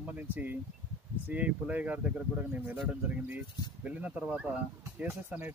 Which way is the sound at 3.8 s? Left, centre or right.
Right.